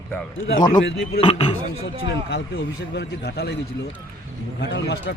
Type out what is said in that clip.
হবে। মেদিনীপুরে সাংসদ ছিলেন, কালকে অভিষেক ব্যানার্জি ঘাটালে গেছিল, ঘাটাল মাস্টার।